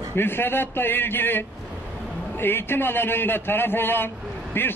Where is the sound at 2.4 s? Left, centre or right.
Left.